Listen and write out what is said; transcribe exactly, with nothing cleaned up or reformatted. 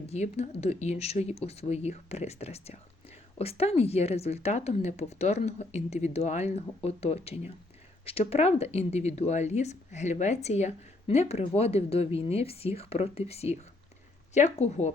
Подібна до іншої у своїх пристрастях. Останнє є результатом неповторного індивідуального оточення. Щоправда, індивідуалізм Гельвеція не приводив до війни всіх проти всіх. Як у.